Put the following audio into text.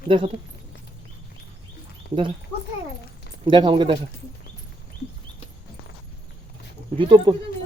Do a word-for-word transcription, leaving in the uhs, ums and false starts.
দেখা তো, দেখা। কোথায় গেল? দেখা, আমাকে দেখা। জুতো।